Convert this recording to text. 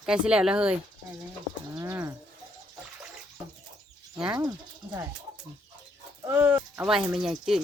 ใกล้สิแล้วแล้วเฮ้ย ใช่แล้ว ยัง ไม่ใช่ เอาไว้ให้แม่ใหญ่จื้น